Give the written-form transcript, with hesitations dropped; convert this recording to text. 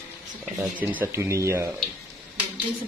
Rajin sedunia. Yang penting.